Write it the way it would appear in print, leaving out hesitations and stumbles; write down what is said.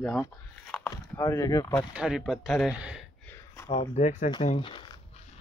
यहाँ हर जगह पत्थर ही पत्थर है, आप देख सकते हैं।